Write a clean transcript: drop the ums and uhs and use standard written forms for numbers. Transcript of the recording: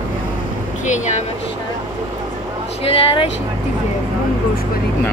Kényelmesen. És jön erre, és így bungóskodik.